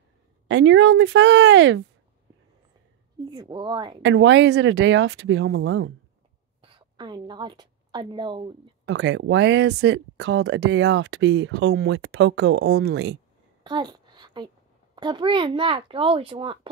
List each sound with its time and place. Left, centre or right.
0.5 s speech: right
3.3 s a child's voice: centre
4.0 s speech: right
6.6 s a woman's voice: centre
8.8 s speech: right
13.7 s a sound: centre
15.0 s a child's voice: centre